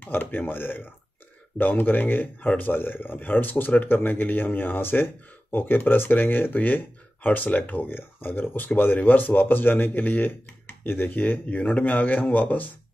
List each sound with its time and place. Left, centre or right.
0.0 s speech: left